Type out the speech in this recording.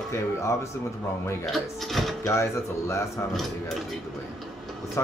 Okay, we obviously went the wrong way, guys. Guys, that's the last time I let you guys lead the way. Let's talk.